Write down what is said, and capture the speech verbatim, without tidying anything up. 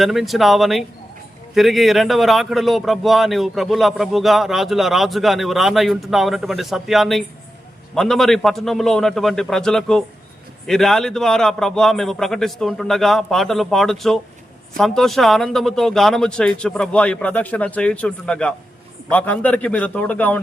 జన్మించినావని, తిరిగి రెండవ రాకడలో ప్రభువా నీవు ప్రభుల ప్రభుగా, రాజుల రాజుగా నీవు రానై ఉంటున్నావు అన్నటువంటి సత్యాన్ని మందమర్రి పట్టణంలో ఉన్నటువంటి ప్రజలకు ఈ ర్యాలీ ద్వారా ప్రభువా మేము ప్రకటిస్తూ ఉంటుండగా, పాటలు పాడుచు, సంతోష ఆనందముతో గానము చేయుచు, ప్రభువా ఈ ప్రదక్షిణ చేయుచు ఉంటుండగా మాకందరికీ మీరు తోడుగా ఉండి.